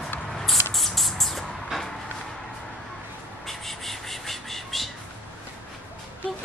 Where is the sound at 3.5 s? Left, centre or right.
Centre.